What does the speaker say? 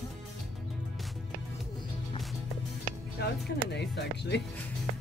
That was kind of nice, actually.